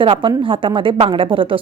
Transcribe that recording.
तर आपण हातामध्ये बांगड्या भरत असतो.